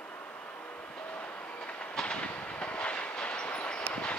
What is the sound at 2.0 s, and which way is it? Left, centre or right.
Train, left.